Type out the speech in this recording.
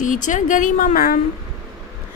Teacher Garima ma'am.